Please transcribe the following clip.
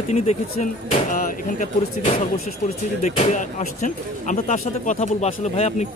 তিনি দেখেছেন এখানকার পরিস্থিতি, সর্বশেষ পরিস্থিতি দেখতে আসছেন। আমরা তার সাথে কথা বলবো। আসলে ভাই, আপনি